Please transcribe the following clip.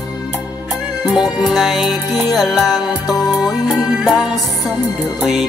Một ngày kia làng tôi đang sống đợi.